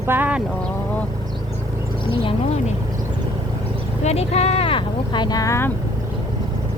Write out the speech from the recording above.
บ้านอ๋อ นี่อย่างน้อยนี่ สวัสดีค่ะโอ้ขายน้ำ